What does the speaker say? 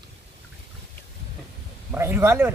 Meraih dulu kali.